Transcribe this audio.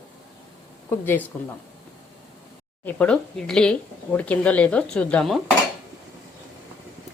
Cook చేసుకుందాం. ఇప్పుడు ఇడ్లీ ఉడికిందో లేదో చూద్దాము.